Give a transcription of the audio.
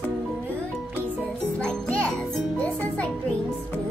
Smooth pieces like this. This is a green spoon.